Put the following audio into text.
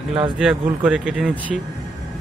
Glass দিয়ে গোল করে কেটে নিচ্ছি।